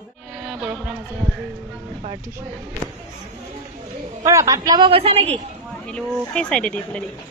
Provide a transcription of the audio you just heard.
বৰষুণৰ মাজে আজি পাৰ্টি। পাত পেলাব গৈছা নেকি? আহিলোঁ সেই চাইডেদি, এইফালেদি।